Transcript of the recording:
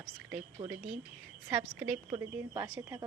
Subscribe করে দিন, subscribe করে দিন, পাশে থাকা।